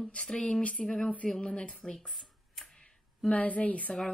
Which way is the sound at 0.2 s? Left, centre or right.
Centre.